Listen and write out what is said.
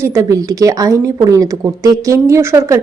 বিলটিকে আইনে পরিণত করতে কেন্দ্রীয় সরকার।